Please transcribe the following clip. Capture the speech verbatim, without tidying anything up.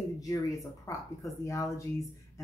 The jewelry as a prop because the allergies.